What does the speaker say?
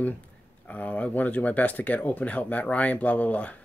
I want to do my best to get open to help Matt Ryan, blah, blah, blah.